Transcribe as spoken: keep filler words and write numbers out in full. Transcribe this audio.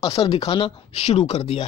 असर दिखाना शुरू कर दिया है।